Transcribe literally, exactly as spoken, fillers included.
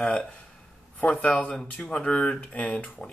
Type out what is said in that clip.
At four thousand two hundred twenty.